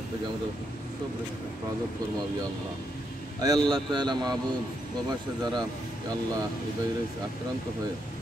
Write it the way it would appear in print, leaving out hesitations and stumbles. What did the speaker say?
থেকে আমাদের সব হেফাজত ফরমাও ইয়া আল্লাহ। আয় আল্লাহ তাআলা মাবুদ, প্রবাসে যারা আল্লাহ এই ভাইরাস আক্রান্ত হয়ে।